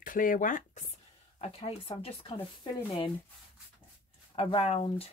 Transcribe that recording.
Clear wax. Okay, so I'm just kind of filling in around.